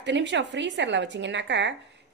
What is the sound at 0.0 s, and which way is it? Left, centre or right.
Speech, right.